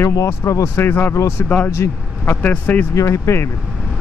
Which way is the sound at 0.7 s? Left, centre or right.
Left.